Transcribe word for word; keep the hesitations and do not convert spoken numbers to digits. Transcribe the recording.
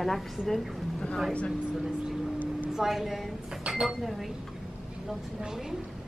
An accident. Violence. Not knowing. Not knowing.